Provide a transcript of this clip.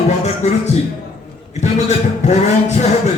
ওয়াদা করেছি, এটার মধ্যে একটা বড় অংশ হবে।